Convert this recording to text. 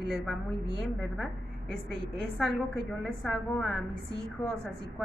Les va muy bien, ¿verdad? Es algo que yo les hago a mis hijos, así.